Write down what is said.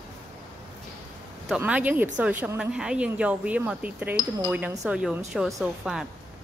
តបមកយើងរៀប solution នឹងហើយយើងយកវាមកទីត្រេជាមួយនឹង sodium thiosulfate។